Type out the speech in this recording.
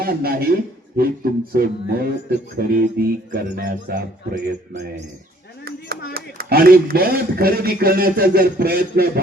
नाही, हे तुमचं मत खरेदी करण्याचा प्रयत्न आहे. आणि मत खरेदी करण्याचा जर प्रयत्न.